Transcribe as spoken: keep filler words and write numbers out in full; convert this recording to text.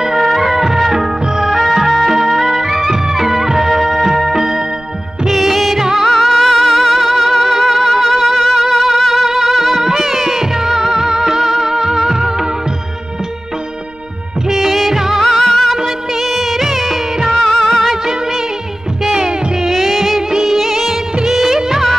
हे राम, हे राम, हे राम तेरे राज में कैसे जिए सीता।